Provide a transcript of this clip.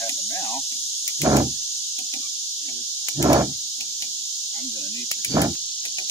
Happen now is I'm going to need to